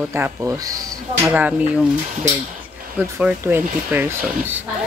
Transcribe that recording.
Tapos, marami yung bed. Good for 20 persons.